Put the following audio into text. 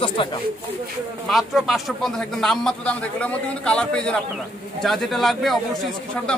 টাকা, মাত্র 550, একদম নাম মাত্র দাম। এগুলোর মধ্যে কিন্তু কালার পেয়ে যান আপনারা, যা যেটা লাগবে অবশ্যই স্ক্রিনশট।